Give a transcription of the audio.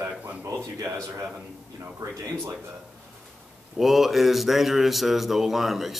When both you guys are having, great games like that? Well, as dangerous as the O-line makes.